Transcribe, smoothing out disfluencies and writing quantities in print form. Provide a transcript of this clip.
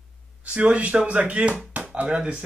Se hoje estamos aqui, agradecer.